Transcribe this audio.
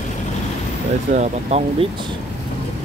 There's Patong Beach.